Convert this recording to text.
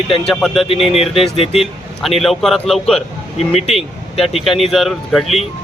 त्यांच्या पद्धतीने निर्देश देतील आणि लवकरात लवकर ही मीटिंग त्या ठिकाणी जर घडली.